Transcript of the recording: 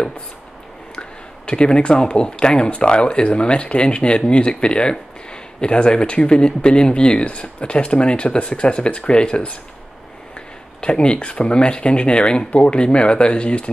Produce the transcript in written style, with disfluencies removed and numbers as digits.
To give an example, Gangnam Style is a memetically engineered music video. It has over 2 billion views, a testimony to the success of its creators. Techniques for memetic engineering broadly mirror those used in